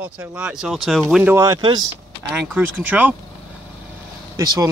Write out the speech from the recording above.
Auto lights, auto window wipers and cruise control. This one's